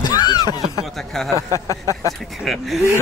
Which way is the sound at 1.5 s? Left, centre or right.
Left.